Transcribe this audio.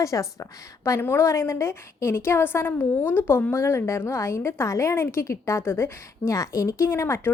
ശാസ്ത്രം. അപ്പം അനുമോൾ പറയുന്നുണ്ട്, എനിക്ക് അവസാനം 3 ബൊമ്മകളുണ്ടായിരുന്നു, അതിന്റെ തലയാണ് എനിക്ക് കിട്ടാത്തത്. എനിക്കിങ്ങനെ മറ്റുള്ള